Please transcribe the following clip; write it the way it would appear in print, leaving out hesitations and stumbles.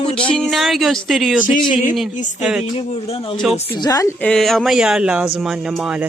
Bu Çinler gösteriyordu Çevirip Çin'in. istediğini buradan alıyorsun. Çok güzel ama yer lazım anne maalesef.